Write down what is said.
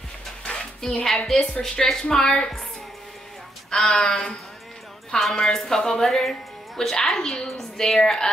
Then you have this for stretch marks. Palmer's cocoa butter, which I use their